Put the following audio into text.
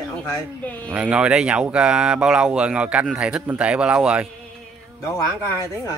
Ông thầy. Ngồi đây nhậu bao lâu rồi, ngồi canh thầy Thích Minh Tuệ bao lâu rồi? Độ khoảng có 2 tiếng rồi.